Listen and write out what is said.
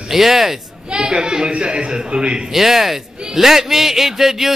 Yes. To come to Malaysia as a tourist. Yes. Let me introduce.